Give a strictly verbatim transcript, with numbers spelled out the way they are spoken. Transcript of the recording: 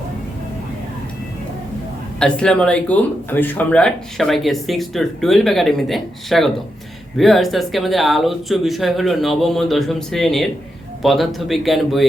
আসসালামু আলাইকুম, আমি সম্রাট, সবাইকে six two twelve একাডেমিতে স্বাগত। ভিউয়ার্স, আজকে আমাদের আলোচ্য বিষয় হলো নবম ও দশম শ্রেণীর পদার্থবিজ্ঞান বইয়ের।